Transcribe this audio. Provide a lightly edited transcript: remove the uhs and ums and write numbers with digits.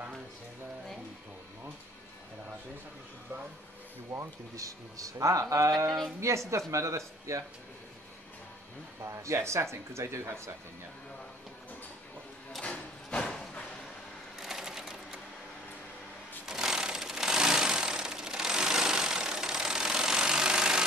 Intorno, eravate? You buy, you want in this Yes, it doesn't matter. That's, yeah. Yeah, satin, because they do have satin, yeah.